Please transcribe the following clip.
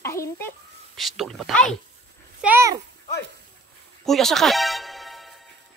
Ahinte. Pistol bataan. Ay! Sir! Huy, asa ka?